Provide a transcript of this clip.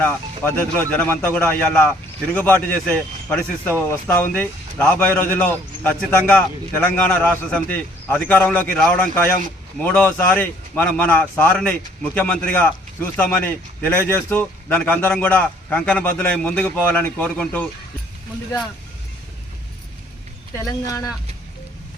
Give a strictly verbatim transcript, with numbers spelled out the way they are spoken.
పద్ధతిలో జనమంతా కూడా ఇవాళ తిరుగుబాటు చేసే పరిస్థితి వస్తూ ఉంది. రాబోయే రోజుల్లో ఖచ్చితంగా తెలంగాణ రాష్ట్ర సమితి అధికారంలోకి రావడం ఖాయం. మూడోసారి మనం మన సార్ని ముఖ్యమంత్రిగా చూస్తామని తెలియజేస్తూ, దానికి అందరం కూడా కంకణ బద్దులై ముందుకు పోవాలని కోరుకుంటూ. ముందుగా తెలంగాణ.